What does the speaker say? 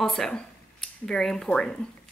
Also, very important.